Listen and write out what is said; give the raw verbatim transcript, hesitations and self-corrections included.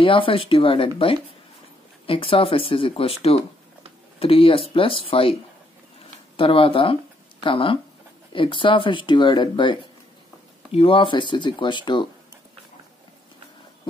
Y of S divided by X of S is equals to three S plus five. తర్వాత comma X of S divided by U of S is equals to.